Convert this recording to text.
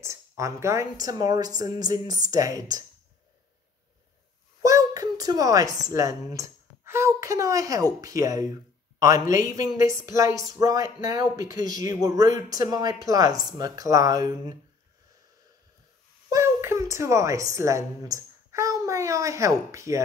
I'm going to Morrison's instead. Welcome to Iceland. How can I help you? I'm leaving this place right now because you were rude to my plasma clone. Welcome to Iceland. How may I help you?